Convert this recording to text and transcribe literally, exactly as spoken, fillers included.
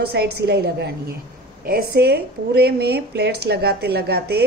Side सिलाई लगानी है। ऐसे पूरे में प्लेट्स लगाते लगाते।